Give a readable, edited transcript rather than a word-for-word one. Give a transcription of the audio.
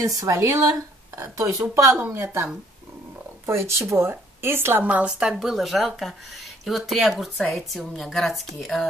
Свалила, то есть упала у меня там кое-чего и сломалась. Так было жалко. И вот три огурца эти у меня городские.